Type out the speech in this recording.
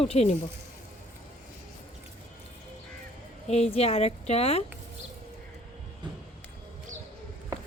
উঠিয়ে নেব। এই যে আরেকটা।